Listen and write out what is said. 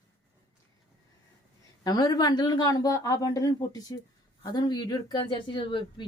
നമ്മളൊരു ബണ്ടിലും കാണുമ്പോൾ ആ ബണ്ടിലും പൊട്ടിച്ച് അതാണ് വീഡിയോ എടുക്കാൻ വിചാരിച്ച്.